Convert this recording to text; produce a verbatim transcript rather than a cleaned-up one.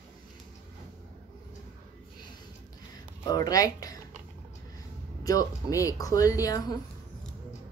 Alright, जो मैं खोल दिया हूँ।